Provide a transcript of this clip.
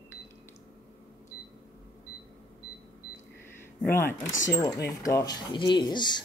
Right, let's see what we've got. It is.